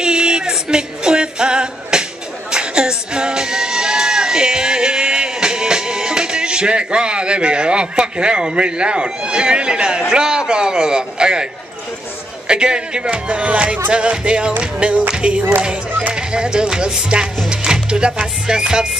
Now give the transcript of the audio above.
Makes me quiver a small. Check. Ah, oh, there we go. Oh, fucking hell, I'm really loud. You're really loud. Blah, blah, blah, blah. Okay. Again, give it up. The light of the old Milky Way. Together will stand to the vastness of